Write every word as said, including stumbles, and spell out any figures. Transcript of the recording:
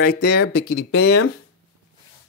Right there, bickety bam.